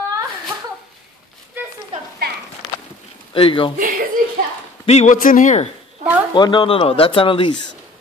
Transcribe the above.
This is the best. There you go. B, what's in here? No. Well, no, no, no. That's Annalise.